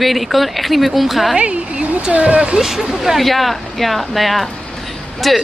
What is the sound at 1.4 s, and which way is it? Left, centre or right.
Speech, right.